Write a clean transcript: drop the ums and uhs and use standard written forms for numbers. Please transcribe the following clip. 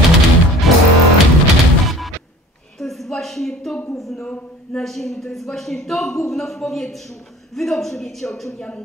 To jest właśnie to gówno na ziemi, to jest właśnie to gówno w powietrzu. Wy dobrze wiecie, o czym ja mówię.